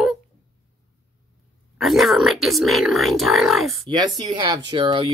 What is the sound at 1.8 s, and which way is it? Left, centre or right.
Speech, centre.